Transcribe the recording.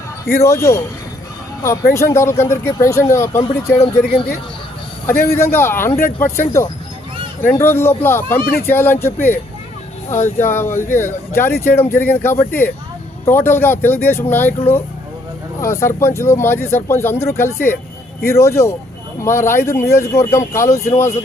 ఈరోజు పెన్షన్దారులకందరికీ పెన్షన్ పంపిణీ చేయడం జరిగింది. అదేవిధంగా 100% 2 రోజుల లోపల పంపిణీ చేయాలని చెప్పి ఇది జారీ చేయడం జరిగింది. కాబట్టి టోటల్గా తెలుగుదేశం నాయకులు, సర్పంచ్లు, మాజీ సర్పంచ్ అందరూ కలిసి ఈరోజు మా రాయదుర్గం నియోజకవర్గం కాలువ శ్రీనివాసు.